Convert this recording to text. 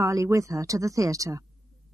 Charlie with her to the theatre.